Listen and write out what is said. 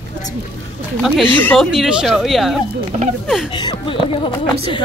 Okay, you both need a show, yeah. Wait, okay, hold on.